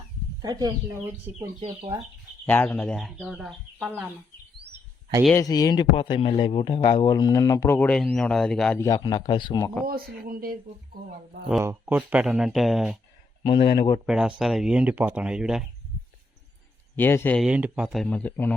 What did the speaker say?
కట్టేసిన వచ్చి కొంచెంసేపు. ఏడున్నదే? దొడ పల్లాన. అవి వేసి ఎండిపోతాయి మళ్ళీ అవి ఒకటి. వాళ్ళు నిన్నప్పుడు కూడా వేసింది కూడా అది కాకుండా కసుపు మొక్క. మోసులు ఉండేది కొట్టుకోవాలి బాగా. కొట్టుపేట అంటే ముందుగానే కొట్టుపేట వేస్తారు, అవి ఎండిపోతున్నాయి చూడ. వేసే ఎండిపోతాయి మళ్ళీ. మనం.